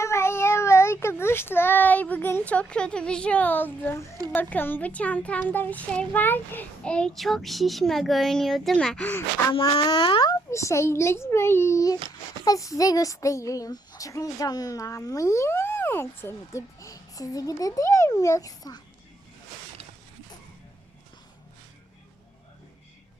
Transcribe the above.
Merhaba arkadaşlar. Bugün çok kötü bir şey oldu. Bakın bu çantamda bir şey var. Çok şişme görünüyor değil mi? Ama bir şeyler var. Hadi size göstereyim. Çok heyecanlanmayın. Sizi gidiyorum yoksa.